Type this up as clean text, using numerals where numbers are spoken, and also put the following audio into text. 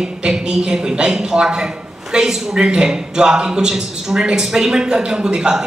Technique है, कोई नई थॉट है। कई स्टूडेंट हैं जो आके कुछ स्टूडेंट एक्सपेरिमेंट करके उनको दिखाते।